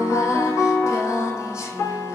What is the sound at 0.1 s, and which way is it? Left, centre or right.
Music, left.